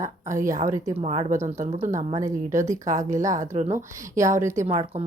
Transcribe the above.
ಯಾವ ರೀತಿ ಮಾಡ್ಬೋದು ಅಂತಂದ್ಬಿಟ್ಟು ನಮ್ಮನೇಲಿ ಇಡೋದಕ್ಕಾಗಲಿಲ್ಲ. ಆದ್ರೂ ಯಾವ ರೀತಿ.